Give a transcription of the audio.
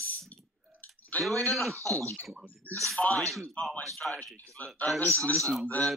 Wait, no. Oh my god. It's fine. It's part of my strategy. 'Cause look, Alright, listen.